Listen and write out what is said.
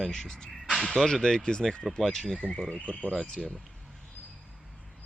Меншості. І теж деякі з них проплачені корпораціями.